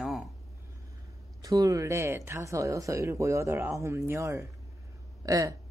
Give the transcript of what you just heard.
둘, 넷, 다섯, 여섯, 일곱, 여덟, 아홉, 열. 예.